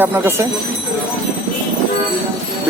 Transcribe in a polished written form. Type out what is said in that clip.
আপনার কাছে?